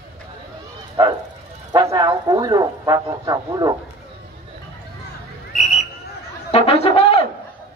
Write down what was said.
Ừ. Qua sau cuối luôn, qua sau cuối luôn. Chuẩn bị xuất phát.